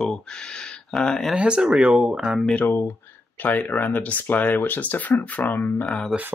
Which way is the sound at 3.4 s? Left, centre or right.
Left.